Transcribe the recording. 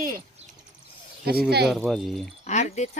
हिरवीगार भाजी. अर्धी.